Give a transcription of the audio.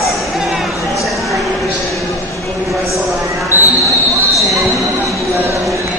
In the 10th grade division will be wrestled by 9, 10, 11,